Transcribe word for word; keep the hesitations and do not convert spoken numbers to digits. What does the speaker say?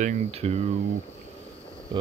To